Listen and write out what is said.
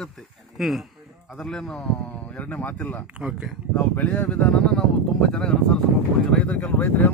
ಅದರಲ್ಲೇನು ಎರಡನೇ ಮಾತಿಲ್ಲ. ಓಕೆ. ನಾವು ಬೆಳೆಯೋ ವಿಧಾನನ ನಾವು ತುಂಬಾ ಚೆನ್ನಾಗಿ ಅನುಸರಿಸಬೇಕು. ಈಗ ರೈತರು, ಕೆಲವು ರೈತರು.